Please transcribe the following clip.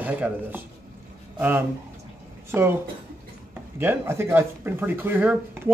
Heck out of this. So again, I think I've been pretty clear here.